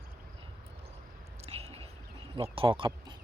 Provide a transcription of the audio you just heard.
ล็อกคอกครับ